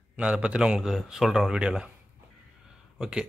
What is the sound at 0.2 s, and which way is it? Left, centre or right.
Speech, centre.